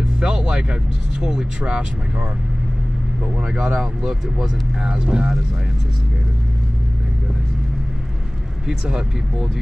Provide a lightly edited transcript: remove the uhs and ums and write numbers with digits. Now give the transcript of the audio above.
It felt like I've just totally trashed my car. But when I got out and looked, it wasn't as bad as I anticipated. Thank goodness. Pizza Hut people, do